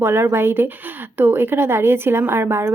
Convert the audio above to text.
বলার বাইরে। তো এখানে দাঁড়িয়েছিলাম আর বারবার।